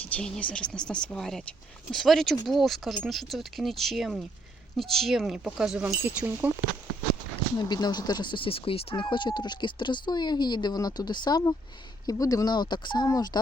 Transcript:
Сидіння зараз нас насварять. Ну, сварять обох, скажуть, ну що це ви такі нечемні? Нечемні. Показую вам кицюньку. Вона, бідна, вже навіть сосиску їсти не хоче, трошки стресує, їде вона туди само. І буде вона отак само ждати.